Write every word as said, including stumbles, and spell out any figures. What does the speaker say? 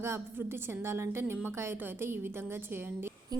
అభివృద్ధి చెందాలంటే నిమ్మకాయతో అయితే ఈ విధంగా చేయండి.